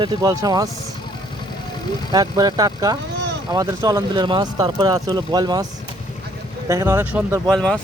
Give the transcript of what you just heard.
এটি গলসা মাছ, একবারে টাটকা, আমাদের চলন বিলের মাছ। তারপরে আছে হলো বোয়াল মাছ, দেখেন অনেক সুন্দর বোয়াল মাছ।